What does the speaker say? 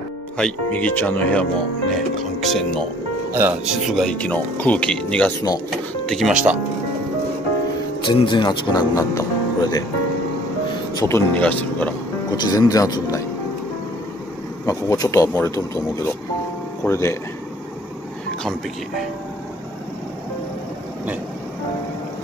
はい、右ちゃんの部屋もね、換気扇の、室外機の空気逃がすのできました。全然暑くなくなった。これで。外に逃がしてるから、こっち全然暑くない。まあ、ここちょっとは漏れとると思うけど、これで完璧。ね。